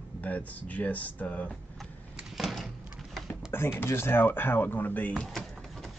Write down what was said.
That's just, I think just how it's going to be.